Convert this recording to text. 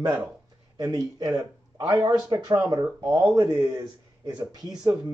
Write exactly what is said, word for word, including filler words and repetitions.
Metal. And the and a I R spectrometer, all it is is a piece of